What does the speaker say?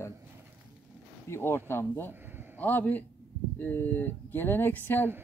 Bir ortamda. Abi geleneksel.